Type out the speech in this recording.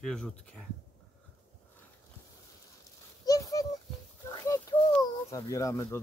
Świeżutkie. Jestem trochę tu. Zabieramy do